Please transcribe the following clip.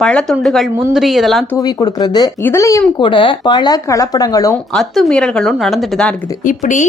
பழத்துண்டுகள், முந்திரி இதெல்லாம் தூவி கொடுக்கறது. இதுலயும் கூட பல கலப்படங்களும் அத்துமீறல்களும் நடந்துட்டு தான் இருக்குது. இப்படி